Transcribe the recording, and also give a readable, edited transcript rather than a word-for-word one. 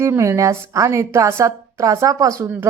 मिळण्यास आणि त्रासापासून.